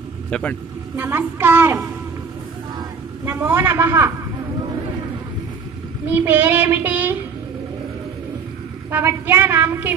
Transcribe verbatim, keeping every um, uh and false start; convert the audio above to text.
చెప్పండి. నమస్కారం. నమో నమః. మీ పేరేమిటి? భవత్యా నామ కిం?